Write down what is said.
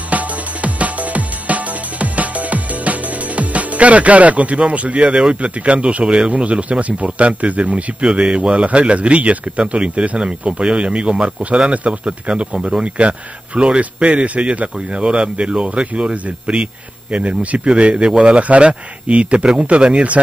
Cara a cara, continuamos el día de hoy platicando sobre algunos de los temas importantes del municipio de Guadalajara y las grillas que tanto le interesan a mi compañero y amigo Marcos Arana. Estamos platicando con Verónica Flores Pérez, ella es la coordinadora de los regidores del PRI en el municipio de Guadalajara. Y te pregunta Daniel